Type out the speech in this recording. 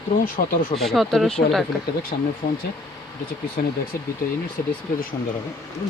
1700 টাকা। 1700 টাকা। একটা ব্যাগ, সামনে ফ্রন্ট সাইড, এটা হচ্ছে পিছনে ব্যাক সাইড, ভিতরে inner side space সুন্দর হবে। এবং